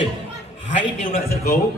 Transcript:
Hãy lưu lại sân khấu.